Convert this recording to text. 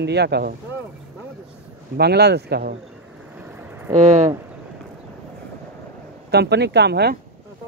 India का हो? बांग्लादेश का हो। कंपनी का काम है?